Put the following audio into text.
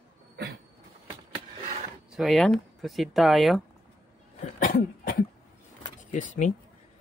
So ayan, proceed tayo. Excuse me.